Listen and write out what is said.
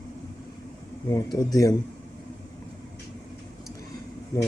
От, один. Ну,